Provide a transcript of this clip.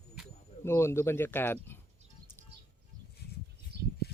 นู่นดูบรรยากาศ